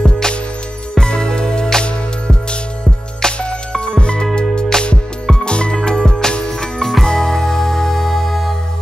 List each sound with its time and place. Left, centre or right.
0.0 s music: left
3.7 s music: left
4.0 s music: left
4.7 s music: left
5.4 s music: left
6.8 s music: centre
7.1 s music: left